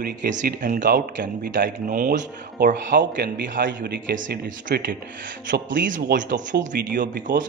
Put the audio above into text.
Uric acid and gout can be diagnosed or how can be high uric acid is treated. So please watch the full video because